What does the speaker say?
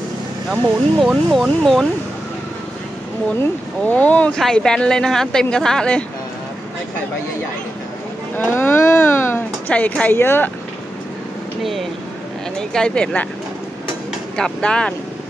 หมุนหมุนหมุนหมุน หมุนโอ้ไข่แบนเลยนะคะเต็มกระทะเลย ให้ไข่ใบใหญ่ๆเลยครับ ใส่ไข่เยอะ นี่อันนี้ใกล้เสร็จละ กลับด้าน